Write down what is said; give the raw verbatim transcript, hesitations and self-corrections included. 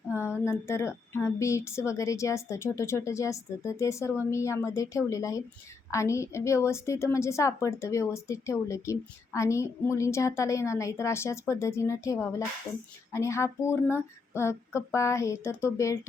नंतर बीट्स वगैरे जे असतं, छोटं छोटं जे असतं, तर ते सर्व मी यामध्ये ठेवलेलं आहे. आणि व्यवस्थित म्हणजे सापडतं व्यवस्थित ठेवलं की, आणि मुलींच्या हाताला येणार नाही, तर अशाच पद्धतीनं ठेवावं लागतं. आणि हा पूर्ण कप्पा आहे तर तो बेल्ट.